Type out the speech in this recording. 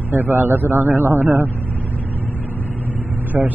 If I left it on there long enough. Try to